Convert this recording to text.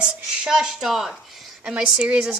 Shush Dog, and my series is